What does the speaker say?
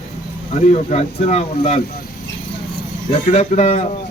అని ఒక అంచనా ఉండాలి. ఎక్కడెక్కడ.